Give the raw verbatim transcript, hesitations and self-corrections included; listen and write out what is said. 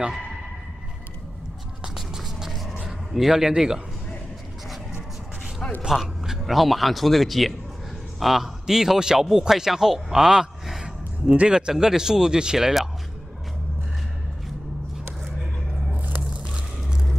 啊，你要练这个，啪，然后马上从这个接，啊，低头小步快向后啊，你这个整个的速度就起来了。